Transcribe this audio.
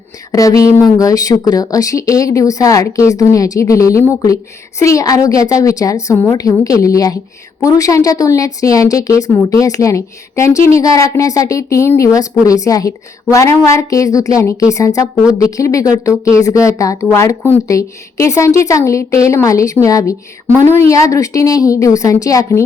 रवी, मंगळ, शुक्र अशी एक दिवसाआड केस धुण्याची दिलेली मोकळीक स्त्री आरोग्याचा विचार समोर ठेवून केलेली आहे. पुरुषांच्या तुलनेत स्त्रियांचे केस मोठे असल्याने त्यांची निगा राखण्यासाठी 3 दिवस पुरेसे आहेत. वारंवार केस धुतल्याने केसांचा पोत देखील बिघडतो, केस गळतात, वाढ खुंटते. केसांची चांगली तेल मालिश मिळावी म्हणून या दृष्टीनेही दिवसांची आखणी.